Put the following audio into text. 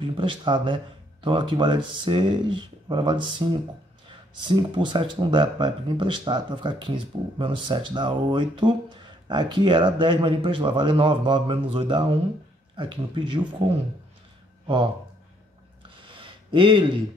Emprestado, né? Então aqui vale de 6, agora vale 5. 5 por 7 não dá, vai pedir emprestado. Então vai ficar 15 por menos 7 dá 8. Aqui era 10, mas emprestou, vai valer 9. 9 menos 8 dá 1. Aqui não pediu, ficou 1. Ó. Ele